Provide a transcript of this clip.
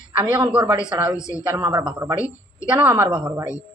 আমি এখন ঘর বাড়ি ছাড়া হয়েছে, এখানেও আমার বাপর বাড়ি, এখানেও আমার বাপর বাড়ি।